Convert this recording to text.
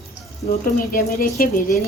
Low to মিডিয়ামে রেখে ভেজে।